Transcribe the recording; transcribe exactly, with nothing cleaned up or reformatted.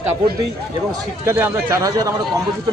কাপড় দিই এবং শীতকালে আমরা চার হাজার আমরা কম্বল বিতরণ।